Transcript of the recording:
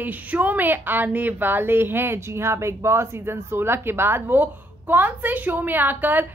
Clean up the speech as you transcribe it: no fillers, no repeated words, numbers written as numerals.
Show में आने वाले हैं। जी हाँ, big boss season 16 के बाद वो कौन से शो में आकर